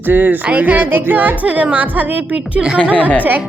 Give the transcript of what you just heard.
যে আর এখানে দেখতে পাচ্ছ যে মাথা দিয়ে পিঠ চুলকানো হচ্ছে।